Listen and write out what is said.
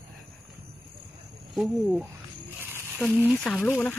โอ้โห ต้นนี้สามลูกนะคะ